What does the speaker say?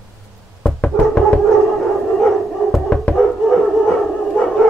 (no speech)